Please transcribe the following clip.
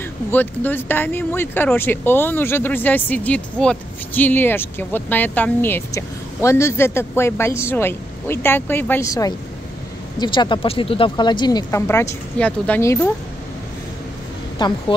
Вот кто с нами, мой хороший. Он уже, друзья, сидит вот в тележке, вот на этом месте. Он уже такой большой. Ой, такой большой. Девчата пошли туда в холодильник, там брать. Я туда не иду. Там холодно.